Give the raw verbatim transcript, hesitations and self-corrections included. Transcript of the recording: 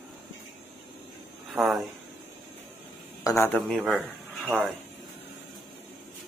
Hi. Another mirror. Hi.